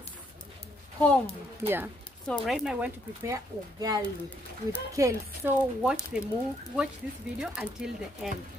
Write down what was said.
Home. Yeah. So right now I want to prepare ugali with kale. So watch this video until the end.